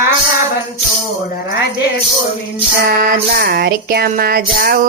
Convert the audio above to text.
બંછોડ રાધે ગોવિંદા. દ્વારકામાં જાઓ.